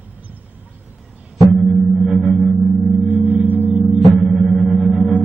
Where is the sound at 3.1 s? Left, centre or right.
Right.